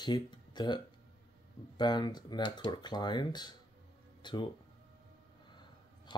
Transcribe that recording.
Keep the band network client to.